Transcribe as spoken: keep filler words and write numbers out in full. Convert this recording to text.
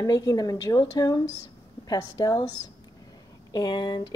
I'm making them in jewel tones, pastels, and